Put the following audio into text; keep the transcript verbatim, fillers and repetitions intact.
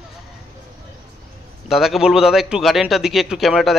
দাদাকে বলবো, দাদা একটু গার্ডেনটার দিকে একটু ক্যামেরাটা।